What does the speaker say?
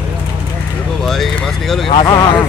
देखो भाई, मास्क निकालो क्या? हाँ।